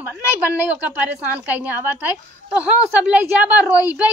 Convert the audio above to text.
बन्नई बन्नई ओका परेशान कइने आवत है, तो हाँ सब ले जाबा, रोइबे।